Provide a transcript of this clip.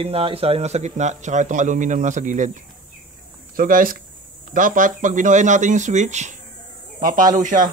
Na isa yung nasa gitna, tsaka itong aluminum nasa gilid. So guys, dapat pag binuhay natin yung switch, mapalo siya.